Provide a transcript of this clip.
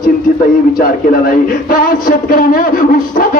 चिंतितही विचार केला नाही. त्या शेतकऱ्याने उत्साह.